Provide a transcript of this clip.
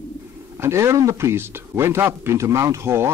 And Aaron the priest went up into Mount Hor.